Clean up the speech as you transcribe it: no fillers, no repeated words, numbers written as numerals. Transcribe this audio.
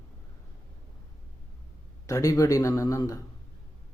ತಡಿಬೇಡಿ ನನ್ನನ್ನಂದ.